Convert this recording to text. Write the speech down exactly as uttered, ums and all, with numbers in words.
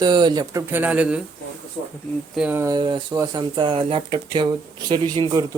Laptop ठेवायला आलो होतो. त्या सुहास आमचा लॅपटॉप ठेव सर्व्हिसिंग करतो.